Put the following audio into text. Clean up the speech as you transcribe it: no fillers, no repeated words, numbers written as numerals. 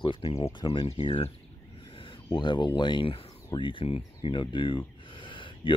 Lifting will come in here. We'll have a lane where you can, you know, do